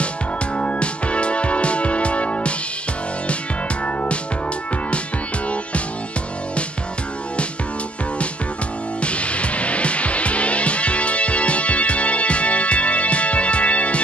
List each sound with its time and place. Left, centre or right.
0.6 s music: left
3.8 s music: left
9.0 s music: left